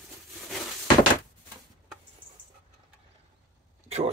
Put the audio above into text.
Of course.